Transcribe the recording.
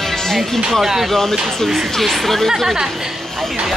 Linkin Park'ın rahmetli solisti Chester'a benzemedi. Hayır ya.